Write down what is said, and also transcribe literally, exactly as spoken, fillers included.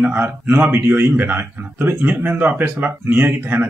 ᱟᱨ ᱱᱚᱣᱟ ᱵᱷᱤᱰᱤᱭᱳ ᱤᱧ ᱵᱮᱱᱟᱣᱮᱫ ᱠᱟᱱᱟ᱾ ᱛᱚᱵᱮ ᱤᱧᱟᱹᱜ ᱢᱮᱱ ᱫᱚ ᱟᱯᱮ ᱥᱟᱞᱟᱜ ᱱᱤᱭᱟᱹ ᱜᱮ ᱛᱟᱦᱮᱱᱟ।